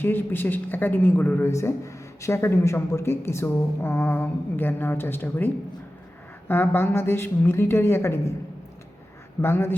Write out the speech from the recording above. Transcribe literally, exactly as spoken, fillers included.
বিশেষ বিশেষ একাডেমিগুলো রয়েছে, সে একাডেমি সম্পর্কে কিছু জ্ঞান নেওয়ার চেষ্টা করি। Bangladesh military academy, Bangladesh.